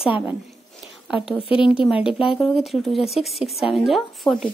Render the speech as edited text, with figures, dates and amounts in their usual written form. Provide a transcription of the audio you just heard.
7। और तो फिर इनकी मल्टीप्लाई करोगे 3 2 जा 6, 6 7 जा 42।